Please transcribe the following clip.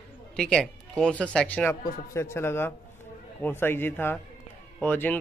ठीक है, कौन सा सेक्शन आपको सबसे अच्छा लगा, कौन सा इजी था, और जिन।